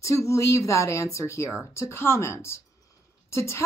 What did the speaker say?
to leave that answer here, to comment, to tell.